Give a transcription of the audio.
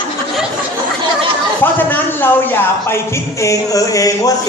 เพราะฉะนั้นเราอย่าไปคิดเองเออเองว่า